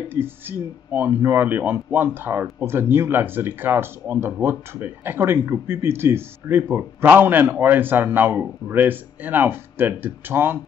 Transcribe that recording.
Is seen on nearly on one-third of the new luxury cars on the road today. According to PPC's report, brown and orange are now rare enough that they don't